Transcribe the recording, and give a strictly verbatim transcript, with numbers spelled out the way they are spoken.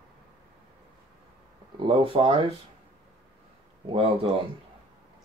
Low five. Well done.